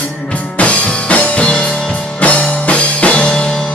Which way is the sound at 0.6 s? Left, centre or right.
Left.